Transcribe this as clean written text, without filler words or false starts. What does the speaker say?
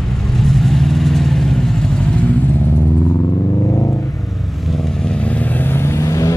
(no speech)